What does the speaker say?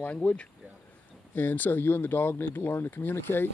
Language. Yeah. And so you and the dog need to learn to communicate.